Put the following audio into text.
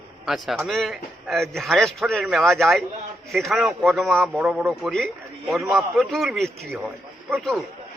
আচ্ছা। আমি ঝাড়েশ্বরের মেলা যাই, সেখানেও কদমা বড় বড় করি, কদমা প্রচুর বিক্রি হয়, প্রচুর।